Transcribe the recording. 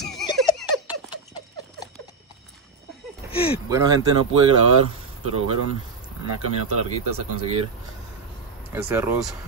Bueno, gente, no pude grabar, pero fueron una caminata larguita hasta conseguir este arroz.